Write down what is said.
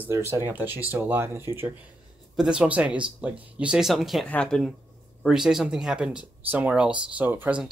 They're setting up that she's still alive in the future. But that's what I'm saying is, like, you say something can't happen, or you say something happened somewhere else, so present.